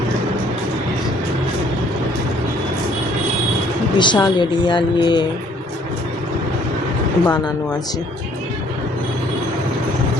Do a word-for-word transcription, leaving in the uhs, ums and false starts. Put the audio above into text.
বিশাল area নিয়ে বানানো আছে।